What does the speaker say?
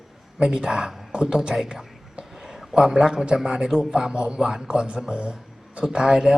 ไม่มีทางคุณต้องใช้กรรม ความรักมันจะมาในรูปความหอมหวานก่อนเสมอ สุดท้ายแล้ว